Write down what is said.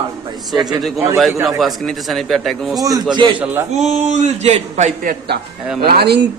So যদি কোনো ভাই কোনো আপু আজকে নিতে চান এই পেয়ারটা একদম অস্থির কোয়ালিটি মাশাআল্লাহ। ফুল জেট ভাই পেয়ারটা। হ্যাঁ, রানিং।